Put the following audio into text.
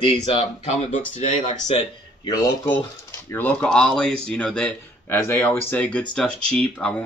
These comic books today, like I said, your local Ollie's, you know, they, as they always say, good stuff's cheap. I won't.